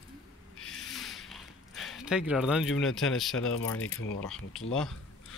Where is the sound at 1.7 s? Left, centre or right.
Centre.